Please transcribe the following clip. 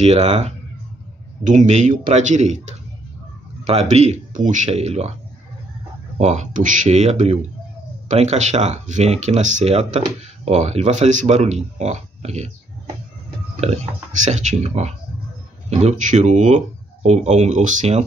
Girar do meio para a direita. Para abrir, puxa ele, ó. Ó, puxei, abriu. Para encaixar, vem aqui na seta, ó, ele vai fazer esse barulhinho, ó, aqui. Pera aí, certinho, ó. Entendeu? Tirou ao centro.